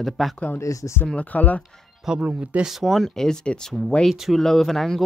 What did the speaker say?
The background is the similar color. Problem with this one is it's way too low of an angle.